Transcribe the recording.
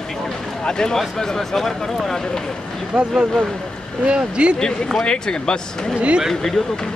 आधे लोग बस बस बस कवर करो और आधे लोग बस बस बस। ये जीत वो एक सेकंड बस। जीत। वीडियो तो।